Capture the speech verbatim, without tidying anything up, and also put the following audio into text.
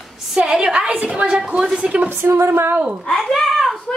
Sério? Ah, esse aqui é uma jacuzzi, esse aqui é uma piscina normal. Ai, Deus!